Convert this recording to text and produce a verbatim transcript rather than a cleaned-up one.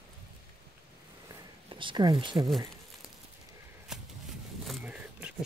Таскаем с собой. Мы их.